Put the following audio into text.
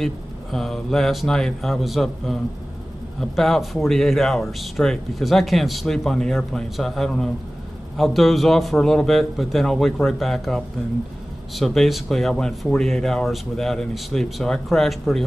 Last night I was up about 48 hours straight because I can't sleep on the airplanes. I don't know. I'll doze off for a little bit, but then I'll wake right back up. And so basically I went 48 hours without any sleep. So I crashed pretty